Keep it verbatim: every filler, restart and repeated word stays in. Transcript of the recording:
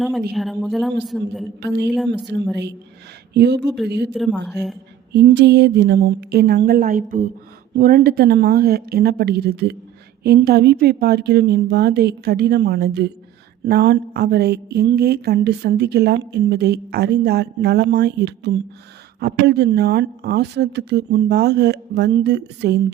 அதிகாரம் முதலாம் வசனம் முதல் பதினேழாம் வசனம் வரை. யோபு பிரதியுத்தரமாக, இன்றைய தினமும் என் அங்கலாய்ப்பு முரண்டுத்தனமாக எண்ணப்படுகிறது. என் தவிப்பை பார்க்கிலும் என் வாதை கடினமானது. நான் அவரை எங்கே கண்டு சந்திக்கலாம் என்பதை அறிந்தால் நலமாய் இருக்கும். அப்பொழுது நான் ஆசனத்துக்கு முன்பாக வந்து சேர்ந்து.